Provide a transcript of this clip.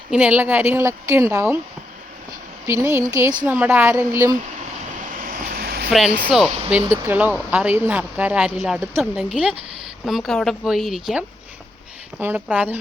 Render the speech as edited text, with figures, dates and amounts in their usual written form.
ഇങ്ങനെയുള്ള കാര്യങ്ങളൊക്കെ ഉണ്ടാവും. പിന്നെ ഇൻ കേസ് നമ്മുടെ ആരെങ്കിലും ഫ്രണ്ട്സോ ബന്ധുക്കളോ അറിയുന്ന ആൾക്കാർ ആരെങ്കിലും അടുത്തുണ്ടെങ്കിൽ നമുക്കവിടെ പോയി ഇരിക്കാം. നമ്മുടെ പ്രാഥമിക.